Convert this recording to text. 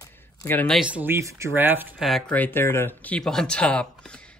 We got a nice Leaf draft pack right there to keep on top.